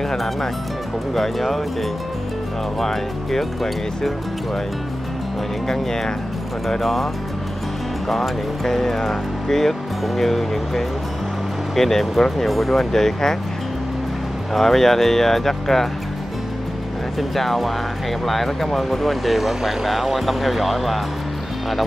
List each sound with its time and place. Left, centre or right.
1.1 s speech: centre
5.7 s speech: centre
8.2 s speech: centre
12.9 s speech: centre
14.5 s speech: centre
17.2 s speech: centre